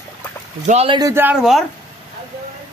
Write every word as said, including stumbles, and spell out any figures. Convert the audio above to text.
জল এটি আর ভর।